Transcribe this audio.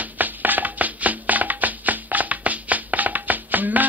Na.